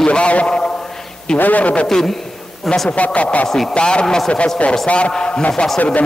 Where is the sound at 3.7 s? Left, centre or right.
Left.